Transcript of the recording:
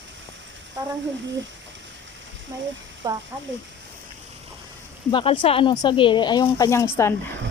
Parang hindi may bakal eh. Bakal sa ano, sa gilid, ay yung kanyang stand.